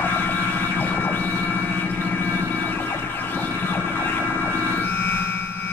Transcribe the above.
(no speech)